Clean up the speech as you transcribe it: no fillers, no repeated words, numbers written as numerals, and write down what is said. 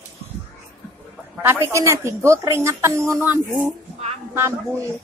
Tapi ki nek dienggo keringetan ngono ambu. Ambu.